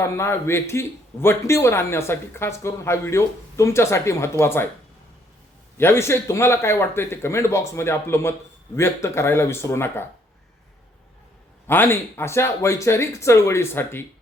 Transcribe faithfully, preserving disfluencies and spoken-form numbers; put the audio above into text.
वेठी वठणीवर आणण्यासाठी खास करून हा व्हिडिओ तुमच्यासाठी महत्त्वाचा आहे. याविषयी तुम्हाला काय वाटतंय ते कमेंट बॉक्समध्ये आपलं मत व्यक्त करायला विसरू नका आणि अशा वैचारिक चळवळीसाठी.